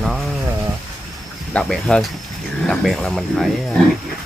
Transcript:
Nó đặc biệt hơn, đặc biệt là mình phải.